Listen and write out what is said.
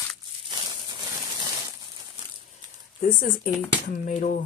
This is a tomato